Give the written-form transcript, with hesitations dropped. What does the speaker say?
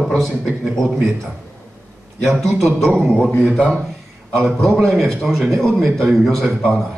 Prosím pekne odmietam. Ja túto dogmu odmietam, ale problém je v tom, že neodmietajú Jozef Banach.